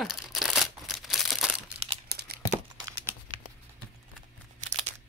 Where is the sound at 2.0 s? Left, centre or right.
Right.